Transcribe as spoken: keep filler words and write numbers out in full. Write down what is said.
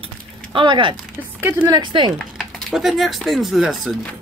Oh my god, just get to the next thing. But the next thing's lesson.